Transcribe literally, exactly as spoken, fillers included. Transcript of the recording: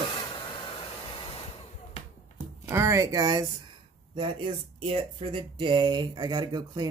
All right, guys, that is it for the day. I gotta go clean.